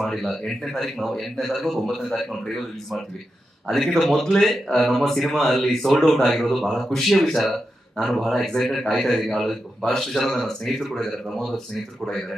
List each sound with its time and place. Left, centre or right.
0.0 s a man's voice: centre